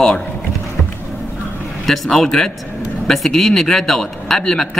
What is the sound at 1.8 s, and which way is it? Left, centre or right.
A man's voice, centre.